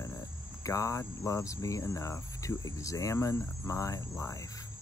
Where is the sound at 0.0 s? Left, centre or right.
Centre.